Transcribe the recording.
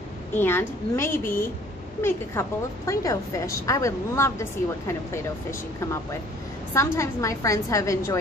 And maybe make a couple of Playdoh fish. I would love to see what kind of Playdoh fish you come up with. Sometimes my friends have enjoyed